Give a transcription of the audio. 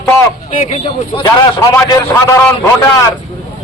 যারা সমাজের সাধারণ ভোটার।